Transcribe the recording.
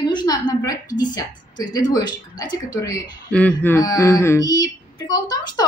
Нужно набрать 50, то есть для двоечников, да, те, которые. И прикол в том, что